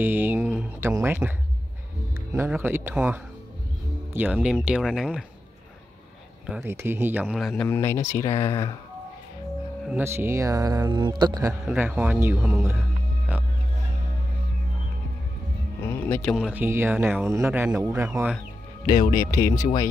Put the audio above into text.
Trồng mát nè, nó rất là ít hoa. Giờ em đem treo ra nắng nè. Đó thì hy vọng là năm nay nó sẽ ra, nó sẽ tức ha, ra hoa nhiều hơn mọi người ha. Đó. Nói chung là khi nào nó ra nụ ra hoa đều đẹp thì em sẽ quay.